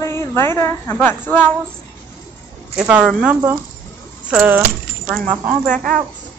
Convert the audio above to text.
Later, about 2 hours, if I remember to bring my phone back out.